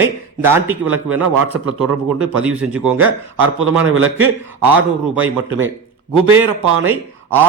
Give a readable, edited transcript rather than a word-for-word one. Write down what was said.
இந்த ஆன்டிக் விளக்கு வேணா வாட்ஸ்அப்பில் தொடர்பு கொண்டு பதிவு செஞ்சுக்கோங்க. அற்புதமான விளக்கு 600 ரூபாய் மட்டுமே. குபேர பானை.